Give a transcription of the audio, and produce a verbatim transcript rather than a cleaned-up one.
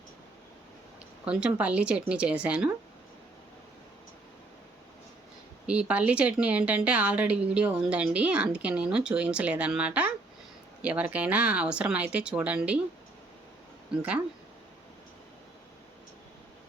కొంచెం పల్లీ చట్నీ చేశాను. ఈ పల్లీ చట్నీ ఏంటంటే ఆల్రెడీ వీడియో ఉందండి, అందుకే నేను చూపించలేదన్నమాట. ఎవరికైనా అవసరమైతే చూడండి. ఇంకా.